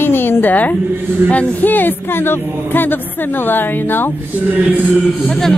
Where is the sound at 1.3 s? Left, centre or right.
Left.